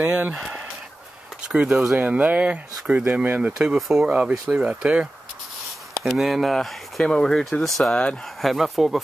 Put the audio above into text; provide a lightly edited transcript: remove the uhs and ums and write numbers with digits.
In, screwed those in there, screwed them in the 2x4, obviously, right there. And then came over here to the side, had my 4x4.